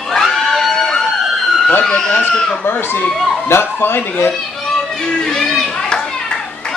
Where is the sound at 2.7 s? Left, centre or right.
Left.